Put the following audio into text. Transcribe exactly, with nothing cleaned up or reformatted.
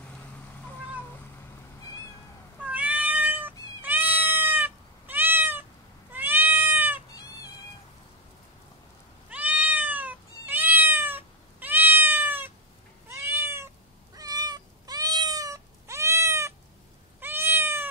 (no speech)